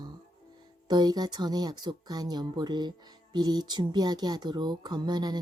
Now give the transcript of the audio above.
너희가 전에 약속한 연보를 미리 준비하게 하도록 권면하는.